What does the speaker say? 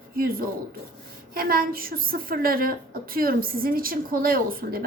100 oldu. Hemen şu sıfırları atıyorum sizin için kolay olsun diye.